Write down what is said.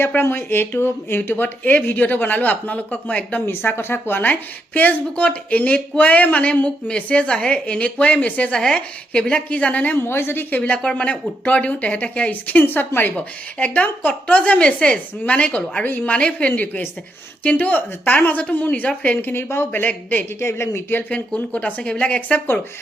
পৰা মই এইটো ইউটিউবত এই ভিডিঅ'টো বনালোঁ। আপোনালোকক মই একদম মিছা কথা কোৱা নাই। ফেচবুকত এনেকুৱাই মানে মোক মেছেজ আহে, এনেকুৱাই মেছেজ আহে। সেইবিলাক কি জানেনে? মই যদি সেইবিলাকৰ মানে উত্তৰ দিওঁ, তেহেঁতে সেয়া স্ক্ৰীনশ্বট মাৰিব। একদম কত যে মেছেজ, ইমানেই ক'লোঁ আৰু ইমানেই ফ্ৰেণ্ড ৰিকুৱেষ্ট। কিন্তু তাৰ মাজতো মোৰ নিজৰ ফ্ৰেণ্ডখিনিৰ বাৰু বেলেগ দেই। তেতিয়া এইবিলাক মিউচুৱেল ফ্ৰেণ্ড কোন ক'ত আছে, সেইবিলাক একচেপ্ট কৰোঁ।